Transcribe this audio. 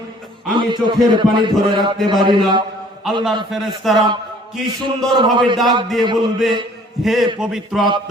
আমি চোখের পানি ধরে রাখতে পারি না। আল্লাহর ফেরেশতারা কি সুন্দর ভাবে ডাক দিয়ে বলবে, হে পবিত্র আত্মা।